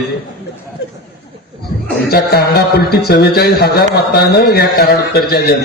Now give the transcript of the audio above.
तुमचा टांगा पलटी 44,000 मतानं या कराड उत्तरच्या जनतेने.